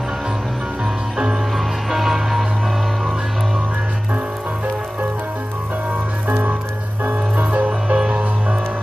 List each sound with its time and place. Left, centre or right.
1.1 s music: centre
7.3 s music: right